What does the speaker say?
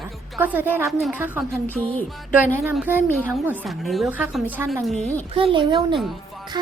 ก็จะได้รับเงินค่าคอมทันที โดยแนะนำเพื่อนมีทั้งหมด3เลเวลค่าคอมมิชชั่นดังนี้ เพื่อนเลเวล1ค่า